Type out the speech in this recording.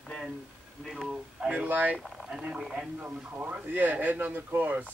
Then middle eight. Middle eight. And then we end on the chorus? Yeah, end on the chorus.